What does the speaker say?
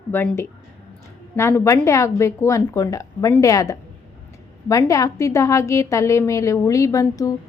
ಬಂಡೆ. ನಾನು ಬಂಡೆ ಆಗಬೇಕು ಅಂದ್ಕೊಂಡ, ಬಂಡೆ ಆದ. ಬಂಡೆ ಆಗ್ತಿದ್ದ ಹಾಗೆ ತಲೆ ಮೇಲೆ ಉಳಿ ಬಂತು.